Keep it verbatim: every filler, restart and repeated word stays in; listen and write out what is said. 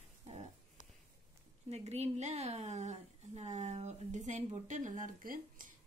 இந்த க்ரீனில் டிசைன் போட்டு நல்லாயிருக்கு.